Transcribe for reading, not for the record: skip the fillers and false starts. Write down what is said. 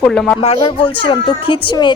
করলাম। বারবার বলছিলাম তো খিচ মে।